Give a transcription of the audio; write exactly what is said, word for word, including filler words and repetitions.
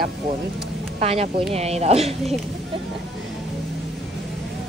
日本，扮日本嘢呢度。